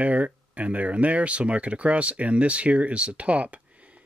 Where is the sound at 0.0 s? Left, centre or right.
Right.